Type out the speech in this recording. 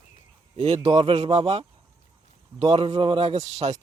এ দরবেশ বাবা, দরবেশ বাবার আগে স্বাস্থ্য।